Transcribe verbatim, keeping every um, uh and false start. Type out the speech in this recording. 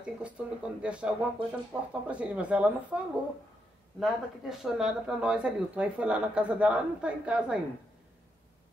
Tem costume quando deixar alguma coisa no portão pra gente, mas ela não falou nada que deixou nada pra nós ali. O Tonho foi lá na casa dela, ela não tá em casa ainda.